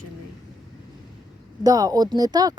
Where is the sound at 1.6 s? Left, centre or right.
Centre.